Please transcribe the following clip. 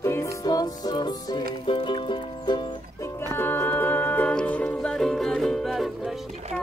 I s lososy. Tykám, šuba, duba, duba, duba, štěkám.